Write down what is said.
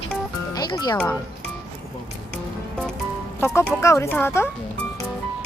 아이고 귀여워. 바꿔볼까 우리 사와도?